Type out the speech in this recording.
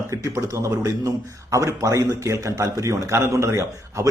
കെട്ടിപ്പടുത്തുന്നവരോട് എന്നും അവർ പറയുന്നത് കേൾക്കാൻ താല്പര്യമാണ്. കാരണം എന്തുകൊണ്ടറിയാം? അവർ